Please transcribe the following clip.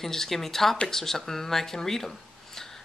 Can just give me topics or something and I can read them.